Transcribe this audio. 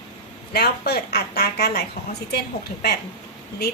แล้วเปิดอัตราการไหลของออกซิเจน 6-8 ลิตร